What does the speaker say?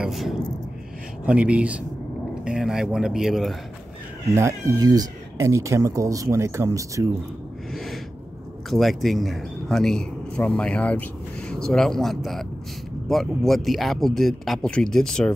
Honeybees, and I want to be able to not use any chemicals when it comes to collecting honey from my hives. So I don't want that. But what the apple tree did serve